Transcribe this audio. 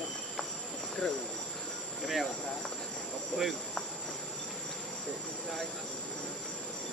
ក្រៅក្រៅភ្លើង។